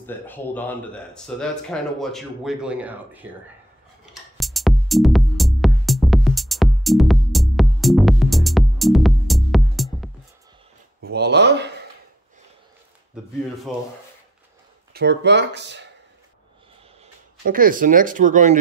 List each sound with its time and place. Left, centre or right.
0.0 s speech: centre
4.0 s music: centre
11.0 s a sound: right
13.7 s speech: centre
14.9 s speech: right
17.5 s speech: right